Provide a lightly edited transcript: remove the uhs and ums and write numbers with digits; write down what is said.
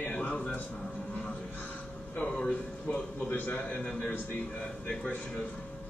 Well, that's not, I'm not. Oh, or, well, there's that, and then there's the question of.